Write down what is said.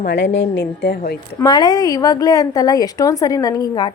ಮಳೆನೇ ನಿಂತೇ ಹೋಯ್ತು. ಮಳೆ ಇವಾಗಲೇ ಅಂತಲ್ಲ, ಎಷ್ಟೊಂದು ಸರಿ ನನಗೆ ಹಿಂಗೆ.